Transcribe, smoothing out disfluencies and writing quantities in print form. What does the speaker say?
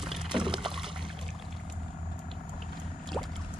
(no speech)